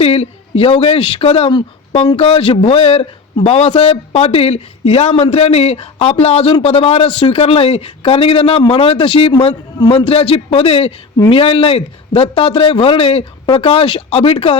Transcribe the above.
पाटील, योगेश कदम, पंकज भोयर, बाबासाहेब पाटील या मंत्र्यांनी आपला अजून पदभार स्वीकारला नाही, कारण की त्यांना म्हणावे तशी मंत्र्याची पदे मिळाली नाहीत. दत्तात्रय भरणे, प्रकाश आबिटकर.